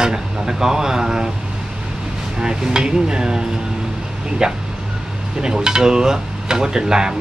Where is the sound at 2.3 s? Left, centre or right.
Centre.